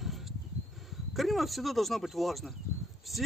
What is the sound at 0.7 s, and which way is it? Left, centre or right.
Speech, centre.